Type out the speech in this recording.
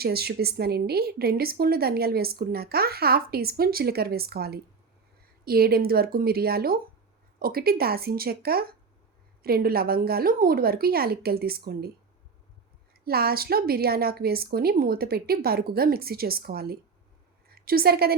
చేసి చూపిస్తున్నానండి. 2 స్పూన్లు ధనియాలు వేసుకున్నాక half tea spoon జీలకర్ర వేసుకోవాలి. 7-8 వరకు మిరియాలు, 1 దాల్చిన చెక్క, 2 లవంగాలు, 3 వరకు యాలక్కాయలు తీసుకోండి. లాస్ట్లో బిర్యానీ ఆకు వేసుకొని మూత పెట్టి బరుకుగా మిక్సీ చేసుకోవాలి. చూసారు కదండి.